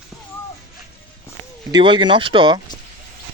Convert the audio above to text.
Tubewell কি নষ্ট?